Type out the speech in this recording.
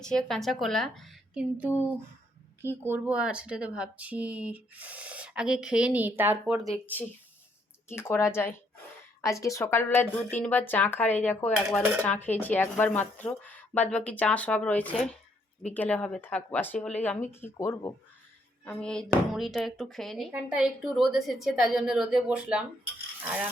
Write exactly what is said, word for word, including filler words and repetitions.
কাঁচা কলা, কিন্তু কি করব আর সেটাতে ভাবছি, আগে খেয়ে নিই, তারপর দেখছি কি করা যায়। আজকে সকালবেলায় দু তিনবার চা খাই, এই দেখো একবারও চা খেয়েছি, একবার মাত্র, বাদ বাকি চা সব রয়েছে, বিকেলে হবে, থাক বাসি হলেই আমি কি করব। আমি এই মুড়িটা একটু খেয়ে নিই। এখানটা একটু রোদ এসেছে, তাই জন্য রোদে বসলাম। আর।